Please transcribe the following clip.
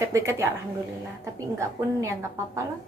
Deket-deket ya alhamdulillah, tapi enggak pun ya nggak apa-apa lah.